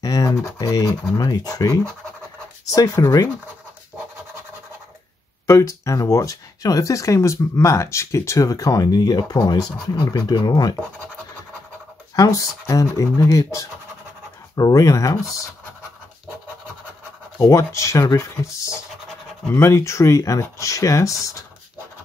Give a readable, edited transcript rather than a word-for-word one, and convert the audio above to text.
And a money tree. Safe and a ring. Boat and a watch. You know, if this game was match, get two of a kind and you get a prize, I think I'd have been doing all right. House and a nugget. A ring and a house. A watch and a briefcase. A money tree and a chest.